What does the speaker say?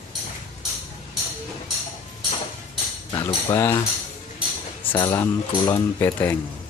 Tak lupa salam Kulon Beteng.